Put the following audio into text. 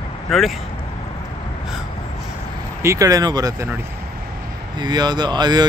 ನೋಡಿ, ಈ ಕಡೆನೂ ಬರುತ್ತೆ ನೋಡಿ. ಇದು ಯಾವುದು ಅದು.